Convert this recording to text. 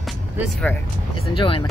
Lucifer is enjoying the